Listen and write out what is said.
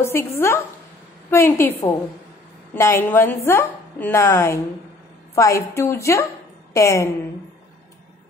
6 24, 9 1 9, 5 2 10.